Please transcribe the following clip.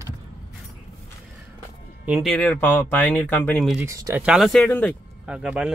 Interior Pioneer company music system చాలా side ఉంది. బండి.